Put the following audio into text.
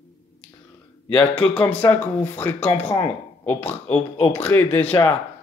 Il n'y a que comme ça que vous ferez comprendre auprès déjà.